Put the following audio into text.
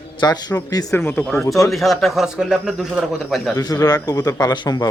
400 পিসের মতো কবুতর। 40,000 টাকা খরচ করলে আপনি 200 জোড়া কবুতর পালতে পারবেন। 200 জোড়া কবুতর পালা সম্ভব।